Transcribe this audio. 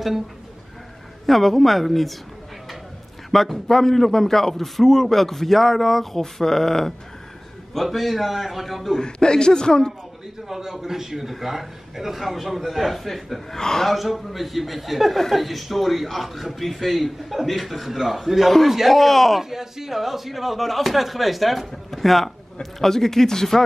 Ja, waarom eigenlijk niet? Maar kwamen jullie nog bij elkaar over de vloer op elke verjaardag? Of, Wat ben je nou eigenlijk aan het doen? Nee, ik zit gewoon... We niet, we hadden ook ruzie met elkaar. En dat gaan we zo meteen uitvechten. En nou eens op met je story-achtige privé nichtengedrag. Jullie hadden ruzie, hè? Oh. Ruzie, hè? Zie je nou wel, zie je nou wel, nou de afscheid geweest, hè? Ja, als ik een kritische vraag